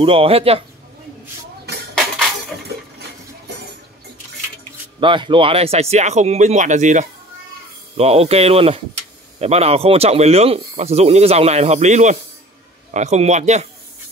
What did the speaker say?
Đủ đồ hết nhá. Đây, lò đây sạch sẽ không biết mọt là gì đâu. Lò ok luôn này. Để bắt đầu không quan trọng về nướng, bác sử dụng những cái dòng này là hợp lý luôn. Đấy, không mọt nhá.